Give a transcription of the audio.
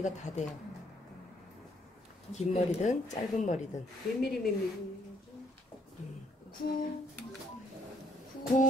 다 돼요. 긴 머리든 짧은 머리든. 몇 미리 몇 미리? 9. 9.